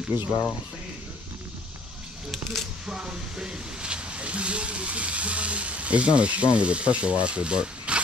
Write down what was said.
This valve. It's not as strong as a pressure washer, but